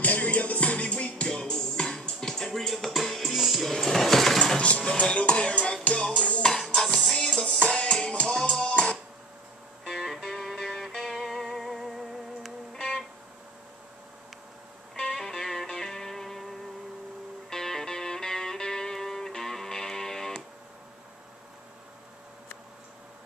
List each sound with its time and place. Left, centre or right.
0.0 s music: left
1.3 s music: centre
3.7 s a sound: centre
4.9 s music: left
6.7 s music: centre
7.6 s music: left
8.4 s music: centre
9.8 s music: centre
15.1 s music: centre